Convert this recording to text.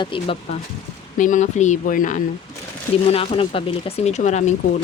At iba pa. May mga flavor na ano. Hindi muna ako nagpabili kasi medyo maraming kulay.